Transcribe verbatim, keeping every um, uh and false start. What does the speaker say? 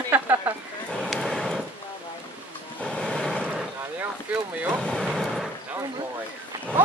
Nou, filmen joh. Nou is mooi.